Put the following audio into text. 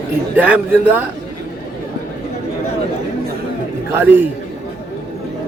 ಈ ಡ್ಯಾಮ್ದಿಂದ ಖಾಲಿ.